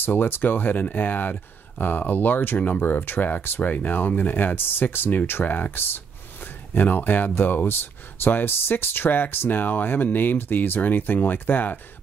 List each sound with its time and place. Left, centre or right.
0.0 s speech: left